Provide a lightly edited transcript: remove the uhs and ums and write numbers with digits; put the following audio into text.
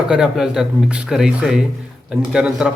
प्रकारे आपल्याला त्यात मिक्स करायचं आहे आणि त्यानंतर.